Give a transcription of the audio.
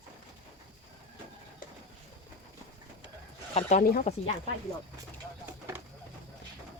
ขั้นตอนนี้เฮาก็สิย่างไฟพี่น้อง